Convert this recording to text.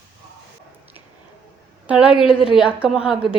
ತಳಗಿಳಿದ್ರಿ Akkamahadevi.